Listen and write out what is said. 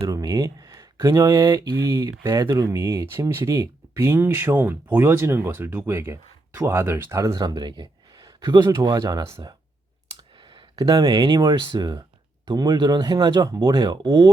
Bedroom이 그녀의 이 bedroom이 침실이 being shown 보여지는 것을 누구에게? To others 다른 사람들에게. 그것을 좋아하지 않았어요. 그 다음에 animals 동물들은 행하죠. 뭘 해요?